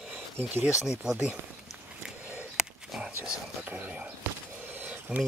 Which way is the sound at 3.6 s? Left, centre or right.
Right.